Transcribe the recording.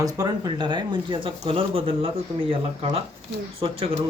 Transparent filter आहे, म्हणजे याचा कलर बदलला तर तुम्ही याला काढा, स्वच्छ करून.